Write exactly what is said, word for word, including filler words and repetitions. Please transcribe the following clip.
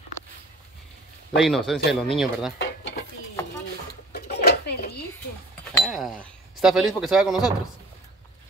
La inocencia de los niños, ¿verdad? Sí, felices. Ah, ¿está feliz porque se va con nosotros?